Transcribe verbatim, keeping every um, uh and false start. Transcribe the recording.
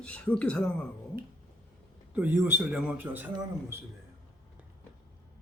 새롭게 사랑하고 또 이웃을 내 몸처럼 사랑하는 모습이에요.